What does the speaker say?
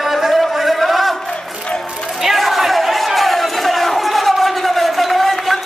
Pedro.